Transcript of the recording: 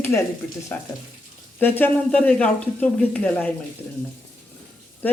घेतलेली पिठी साखर. त्याच्यानंतर हे गावठी तूप घेतलेलं आहे मैत्रिणींनो.